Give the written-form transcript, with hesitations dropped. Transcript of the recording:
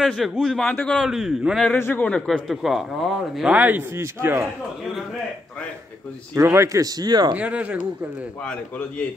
Resegù, manda quello lì. Non è Resegone questo qua. No, vai, fischia. Tre, è così. Cosa vuoi che sia? Mi è Resegù che lì. Quale? Quello dietro.